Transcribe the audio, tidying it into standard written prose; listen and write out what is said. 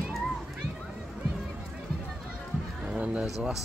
And then there's the last.